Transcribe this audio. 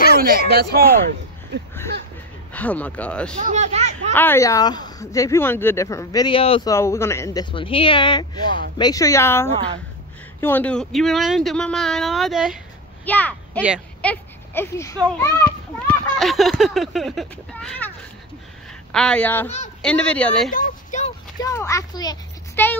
On that. That's hard. Oh my gosh. All right, y'all. JP want to do a different video, so we're gonna end this one here. Why? Make sure y'all. Why? You want to do? You been running through my mind all day? Yeah. Yeah. If you. All right, y'all. End the video there. Don't actually stay.